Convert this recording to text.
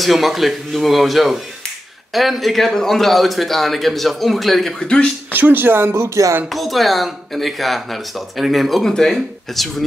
Is heel makkelijk, dat doen we gewoon zo. En ik heb een andere outfit aan. Ik heb mezelf omgekleed, ik heb gedoucht. Schoentje aan, broekje aan, kooltrui aan. En ik ga naar de stad. En ik neem ook meteen het souvenir.